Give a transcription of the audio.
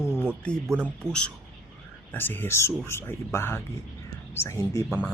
Motibo ng puso na si Jesus ay ibahagi sa hindi pa mga